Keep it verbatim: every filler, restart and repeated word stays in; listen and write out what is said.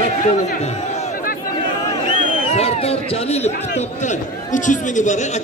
Qo'limda. Sardor Jalilov kitobdan uch yuz mingi bor.